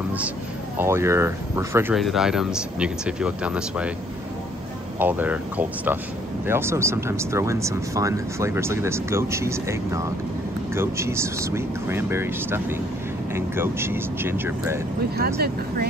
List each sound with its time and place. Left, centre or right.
0.7 s speech: centre
4.9 s speech: centre
15.1 s speech: right